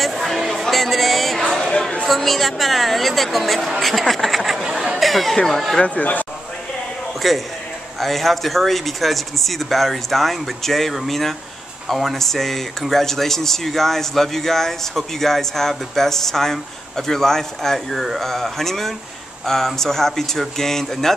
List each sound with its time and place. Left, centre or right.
0.0 s music: centre
1.5 s chatter: centre
2.0 s speech: centre
5.8 s speech: left
7.2 s a man's voice: centre